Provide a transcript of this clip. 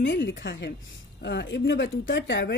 में लिखा है। Ibn Battuta travel.